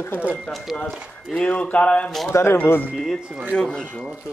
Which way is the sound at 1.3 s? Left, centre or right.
Centre.